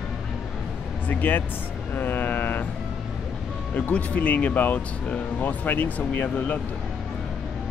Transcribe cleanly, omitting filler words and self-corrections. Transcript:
They get a good feeling about horse riding, so we have a lot.